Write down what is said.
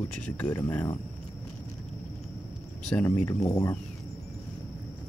Which is a good amount. Centimeter more.